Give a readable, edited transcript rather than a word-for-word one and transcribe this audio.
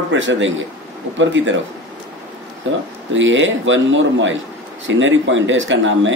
Pressure देंगे ऊपर की तरफ। तो ये one more mile scenery point है, इसका नाम है।